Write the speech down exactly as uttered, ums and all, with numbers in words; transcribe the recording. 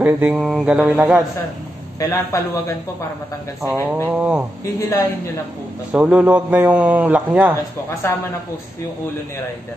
Pwedeng galawin agad. Sir, kailangan paluwagan po para matanggal sa helmet. Oh. Hihilahin nyo lang po ito. So luluwag na yung lock niya. Yes po, kasama na po yung ulo ni rider.